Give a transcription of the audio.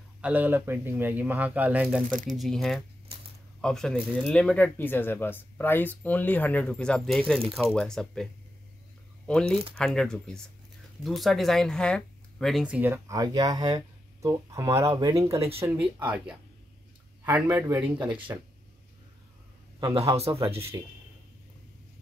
अलग अलग पेंटिंग में आएगी। महाकाल हैं, गणपति जी हैं। ऑप्शन देख लीजिए, लिमिटेड पीसेस है बस। Price only 100 rupees. आप देख रहे हैं लिखा हुआ है सब पे, ओनली 100 रुपीज़। दूसरा डिज़ाइन है, वेडिंग सीजन आ गया है तो हमारा वेडिंग कलेक्शन भी आ गया, handmade wedding collection from the house of Rajshree.